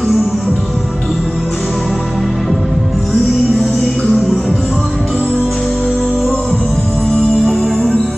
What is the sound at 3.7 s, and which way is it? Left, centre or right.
Music, centre.